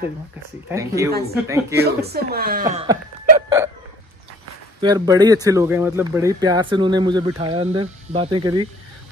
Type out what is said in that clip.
Thank you. Thank you. तो यार बड़े ही अच्छे लोग हैं, मतलब बड़े ही प्यार से उन्होंने मुझे बिठाया अंदर, बातें करी।